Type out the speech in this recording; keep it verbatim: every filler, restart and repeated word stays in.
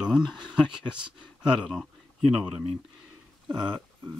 On, I guess. I don't know. You know what I mean. Uh,